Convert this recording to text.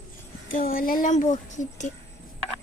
തോലെല്ലാം പൊക്കിയിട്ട്.